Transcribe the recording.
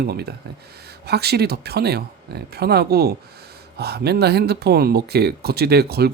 겁니다. 예. 확실히 더 편해요. 예, 편하고 맨날 핸드폰 뭐 이렇게 거치대 걸고.